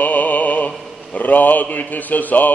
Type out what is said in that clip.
Радуйтеся.